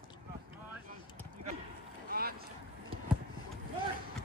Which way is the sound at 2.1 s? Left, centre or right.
Right.